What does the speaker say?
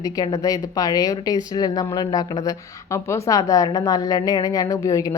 ശ്രദ്ധിക്കേണ്ടത്, ഇത് പഴയ ഒരു ടേസ്റ്റിലല്ലേ നമ്മൾ ഉണ്ടാക്കുന്നത്. അപ്പോൾ സാധാരണ നല്ലെണ്ണയാണ് ഞാൻ ഉപയോഗിക്കുന്നത്.